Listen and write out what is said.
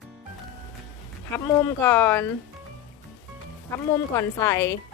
พับมุมก่อน พับมุมก่อนใส่